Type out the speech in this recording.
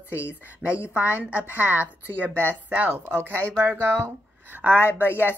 May you find a path to your best self. Okay, Virgo? All right, but yes,